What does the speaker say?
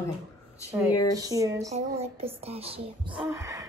Cheers. Cheers. I don't like pistachios.